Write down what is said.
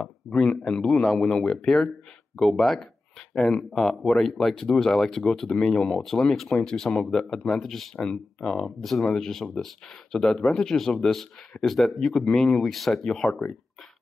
Green and blue, now we know we are paired. Go back. And what I like to do is I like to go to the manual mode. So let me explain to you some of the advantages and disadvantages of this. So the advantages of this is that you could manually set your heart rate.